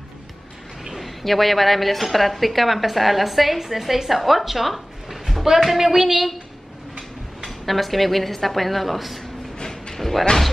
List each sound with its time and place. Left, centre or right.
0.9 s a woman's voice: centre
7.4 s a woman's voice: centre
9.6 s a sound: left
9.9 s speech: centre